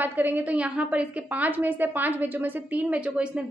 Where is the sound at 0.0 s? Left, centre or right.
Right.